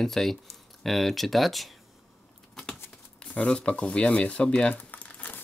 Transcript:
Więcej czytać. Rozpakowujemy je sobie.